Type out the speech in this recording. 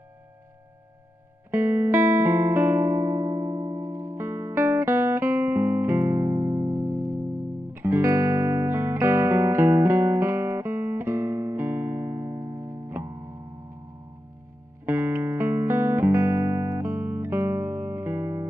(no speech)